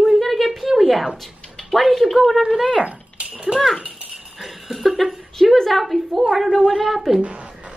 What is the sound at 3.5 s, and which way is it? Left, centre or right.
Speech, right.